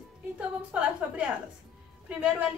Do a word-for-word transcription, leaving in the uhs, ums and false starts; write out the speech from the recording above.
Então vamos falar sobre elas. Primeiro, L.